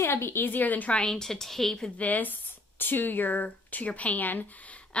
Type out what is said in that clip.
That'd be easier than trying to tape this to your pan.